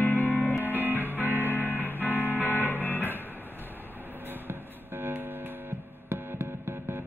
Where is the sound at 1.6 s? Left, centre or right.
Left.